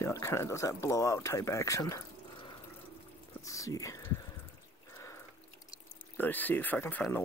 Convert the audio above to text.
Yeah, it kind of does that blowout type action. Let's see. Let me see if I can find the